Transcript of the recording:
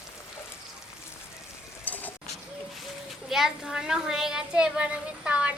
Gas ধরানো হয়ে গেছে, এবার আমি তাওয়াটা।